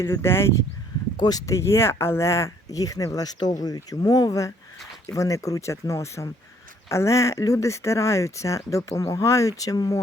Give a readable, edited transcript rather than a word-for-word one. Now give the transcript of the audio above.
Людей кошти є, але їх не влаштовують умови, вони крутять носом. Але люди стараються, допомагають чим можуть.